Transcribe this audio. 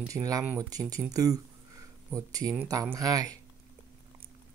1995, 1994, 1982.